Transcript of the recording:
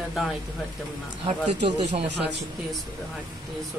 দাঁড়াইতে পারতাম না, হাঁটতে চলতে সমস্যা ছিল। হাঁটতে।